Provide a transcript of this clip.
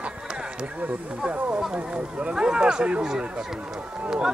Zaraz tribune.